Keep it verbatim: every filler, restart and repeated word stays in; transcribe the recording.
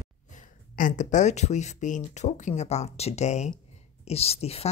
And the boat we've been talking about today is the